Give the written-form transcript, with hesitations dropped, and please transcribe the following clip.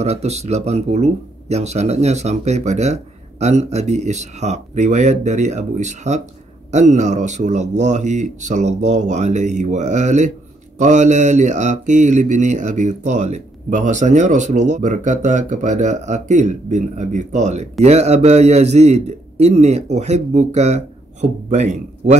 280 yang sanadnya sampai pada An Abi Ishaq, riwayat dari Abu Ishaq, anna Rasulullah sallallahu alaihi wa alihi qala li Aqil bin Abi Talib, bahwasanya Rasulullah berkata kepada Aqil bin Abi Talib, ya Aba Yazid, inni uhibbuka hubbain.